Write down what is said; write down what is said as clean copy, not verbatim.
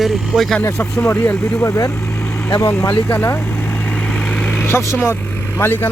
ওইখানে সবসময় real video পাবেন এবং মালিকানা সবসময় মালিকানা।